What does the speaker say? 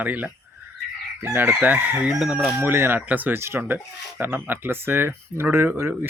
അറിയില്ല. പിന്നെ അടുത്ത വീണ്ടും നമ്മുടെ അമ്മൂല് ഞാൻ അറ്റ്ലസ് വെച്ചിട്ടുണ്ട്. കാരണം അറ്റ്ലസിനോട് ഒരു